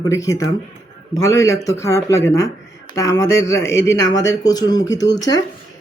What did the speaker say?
করে খেতাম, ভালোই লাগতো, খারাপ লাগে না। তা আমাদের এদিন আমাদের কচুরমুখী তুলছে।